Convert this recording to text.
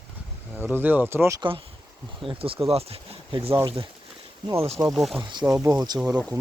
Родила трошка, як то сказати, як завжди. Ну, але слава Богу, цього року.